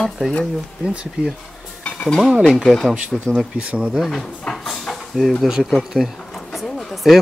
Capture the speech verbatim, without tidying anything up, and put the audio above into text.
Марка, я ее, в принципе, это маленькая там что-то написано, да? Я, я ее даже как-то... Золото.